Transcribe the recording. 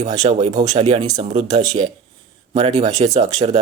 भाषा वैभवशाली आणि समृद्ध अशी आहे. मराठी भाषेचं अक्षरदार.